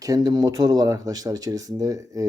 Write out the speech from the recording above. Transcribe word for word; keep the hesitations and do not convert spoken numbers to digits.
Kendi motoru var arkadaşlar içerisinde.